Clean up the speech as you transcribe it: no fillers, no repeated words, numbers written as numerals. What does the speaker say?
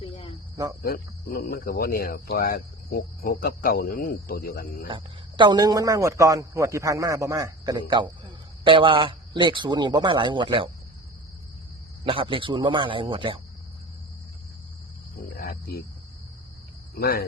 ตัวอย่าง เนาะ มันก็บ่เนี่ยเพราะว่า6กับ9นี่มันตัวเดียวกันนะ ครับ91มันมางวดก่อนงวดที่ผ่านมาบ่มาก็เลขเก้าแต่ว่าเลขศูนย์นี่บ่มาหลายงวดแล้วนะครับ เลขศูนย์บ่มาหลายงวดแล้ว อาจสิมา